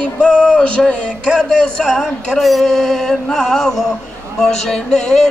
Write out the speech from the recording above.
Боже, каде сам кренало, Боже ме.